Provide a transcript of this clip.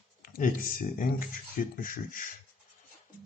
Eksi en küçük 73.